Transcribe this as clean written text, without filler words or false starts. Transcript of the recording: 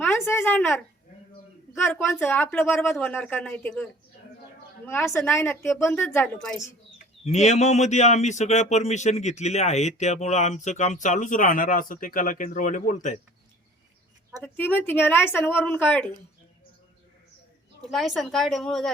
माणसं जाणार, घर कोणचं आपलं बरबाद होणार का नाही ते घर? मग असं नाही ना, ते बंदच झालं पाहिजे. नियमामध्ये आम्ही सगळ्या परमिशन घेतलेल्या आहेत, त्यामुळं आमचं काम चालूच राहणार असं ते कला केंद्रवाले बोलतायत. आता ती म्हणते मी लायसन वरून काढली, ते लायसन काढल्यामुळं.